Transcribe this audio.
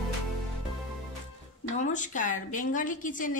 নমস্কার, বেঙ্গলি কিচেনে।